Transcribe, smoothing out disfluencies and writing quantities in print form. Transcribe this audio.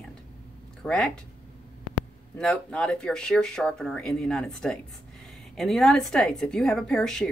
Correct? Nope, not if you're a shear sharpener in the United States. In the United States, if you have a pair of shears,